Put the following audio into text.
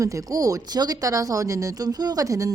되고, 지역에 따라서 이제는 좀 소요가 되는.